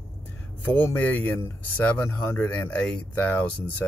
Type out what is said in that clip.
4,708,000.